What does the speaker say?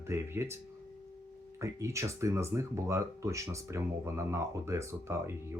9. І частина з них була точно спрямована на Одесу та її